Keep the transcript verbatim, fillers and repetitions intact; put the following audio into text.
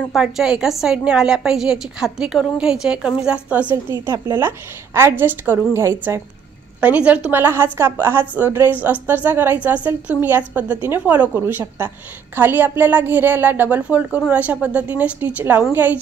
पार्टच्या एकाच साईडने आल्या पाहिजे याची खात्री करून घ्यायची आहे. कमी जास्त असेल तर इथे आपल्याला ॲडजस्ट करून घ्यायचं आहे. आणि जर तुम्हाला हाच काप हाच ड्रेस अस्तरचा करायचा असेल तुम्ही याच पद्धतीने फॉलो करू शकता. खाली आपल्याला घेऱ्याला डबल फोल्ड करून अशा पद्धतीने स्टिच लावून घ्यायची.